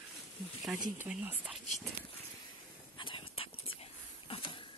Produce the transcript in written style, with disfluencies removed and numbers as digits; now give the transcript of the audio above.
Вот один твой нос торчит. А давай вот так мы тебе. Опа.